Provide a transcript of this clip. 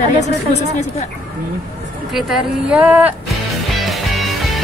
Ada kriteria khususnya sih, Kak? Kriteria.